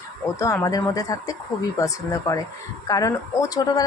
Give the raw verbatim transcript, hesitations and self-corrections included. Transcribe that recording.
ও তো আমাদের মধ্যে থাকতে খুবই পছন্দ করে, কারণ ও ছোটোবেলা।